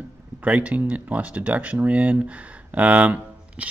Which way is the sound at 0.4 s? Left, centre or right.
Centre.